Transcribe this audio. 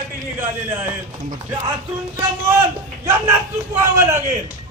निघालेले आहेत. हे अश्रूंचं मोल यांना चुकवावं लागेल.